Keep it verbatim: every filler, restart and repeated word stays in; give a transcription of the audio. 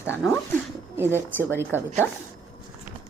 తను ఇదే చివరి కవిత.